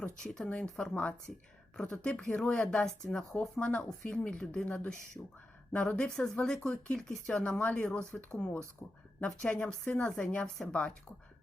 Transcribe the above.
Прочитаної інформації. Прототип героя Дастіна Хофмана у фільмі «Людина дощу». Народився з великою кількістю аномалій розвитку мозку. Навчанням сина зайнявся батько.